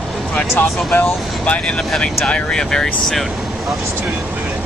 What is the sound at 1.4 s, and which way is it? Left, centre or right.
Speech, left.